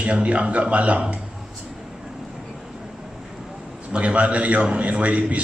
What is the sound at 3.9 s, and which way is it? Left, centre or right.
Speech, right.